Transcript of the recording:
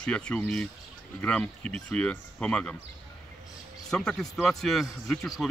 Przyjaciółmi gram, kibicuję, pomagam. Są takie sytuacje w życiu człowieka,